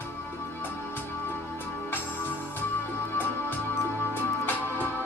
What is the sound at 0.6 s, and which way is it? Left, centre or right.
Music, left.